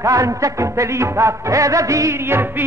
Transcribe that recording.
Cancha que usted elija, he de dir y el fin.